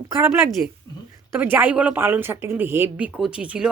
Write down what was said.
খারাপ লাগছে, তবে যাই বলো পালং শাকটা কিন্তু হেভি কচি ছিল।